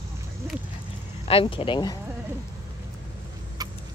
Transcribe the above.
I'm kidding.